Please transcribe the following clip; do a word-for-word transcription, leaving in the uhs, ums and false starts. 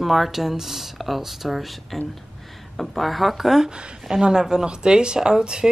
Martens, All Stars en een paar hakken. En dan hebben we nog deze outfit.